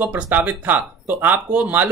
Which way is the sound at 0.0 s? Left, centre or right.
Right.